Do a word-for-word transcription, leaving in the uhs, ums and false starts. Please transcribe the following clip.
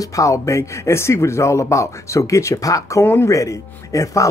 Power bank and see what it's all about. So get your popcorn ready and follow.